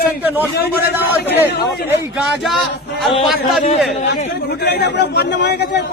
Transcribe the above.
নষ্ট করে দেওয়া হচ্ছে এই গাঁজা আর পাত্তা দিয়ে। বদনাম হয়ে গেছে।